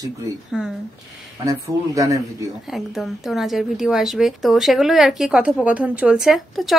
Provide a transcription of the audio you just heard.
শীঘ্রই। মানে ফুল গানের ভিডিও। একদম, তো নাচের ভিডিও আসবে, তো সেগুলোই আর কি কথোপকথন চলছে। তো।